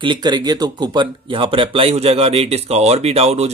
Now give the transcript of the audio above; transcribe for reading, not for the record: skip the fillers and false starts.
Click करेंगे तो coupon यहाँ पर अप्लाई हो जाएगा, रेट इसका और भी डाउन हो।